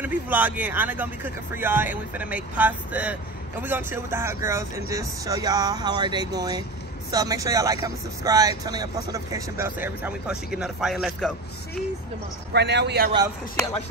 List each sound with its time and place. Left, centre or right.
0.0 s speech: centre
12.5 s a man's voice: right